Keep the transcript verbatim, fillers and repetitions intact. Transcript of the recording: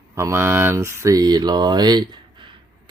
ประมาณ สี่ร้อย